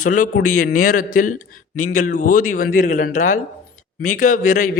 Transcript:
சொல்லக்கூடிய நேரத்தில் நீங்கள் ஓதி வந்தீர்கள் என்றால் மிக விரைவில்.